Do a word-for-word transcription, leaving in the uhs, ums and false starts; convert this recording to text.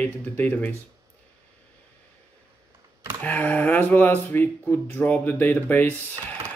The database. As well as we could drop the database.